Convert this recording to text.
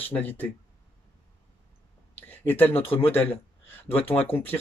Nationalité. Est-elle notre modèle? Doit-on accomplir